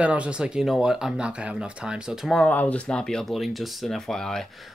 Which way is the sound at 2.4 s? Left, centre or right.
Left.